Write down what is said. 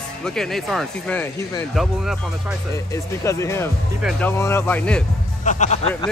Look at Nate's arms. He's been doubling up on the tricep. It's because of him. He's been doubling up like Nip. Rip.